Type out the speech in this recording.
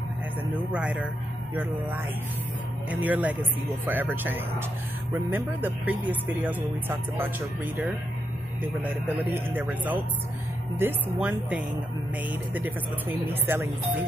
As a new writer, your life and your legacy will forever change. Remember the previous videos where we talked about your reader, their relatability, and their results? This one thing made the difference between me selling